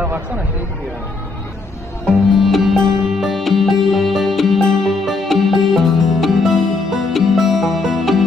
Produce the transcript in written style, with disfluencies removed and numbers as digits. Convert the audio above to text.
Baksana şey gibi yani.